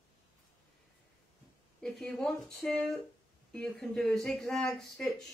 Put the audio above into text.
If you want to, you can do a zigzag stitch.